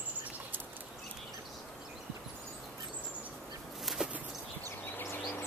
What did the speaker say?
(no speech)